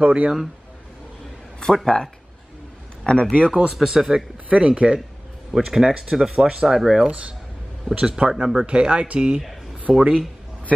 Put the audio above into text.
Podium Footpack and the vehicle-specific fitting kit, which connects to the flush side rails, which is part number KIT 4015.